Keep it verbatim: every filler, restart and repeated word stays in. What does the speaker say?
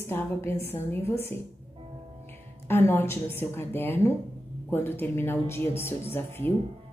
Estava pensando em você. Anote no seu caderno, quando terminar o dia do seu desafio.